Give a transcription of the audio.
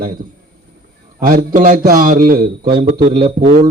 1906 കോയമ്പത്തൂരിലെ Paul